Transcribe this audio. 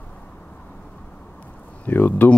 Jau du.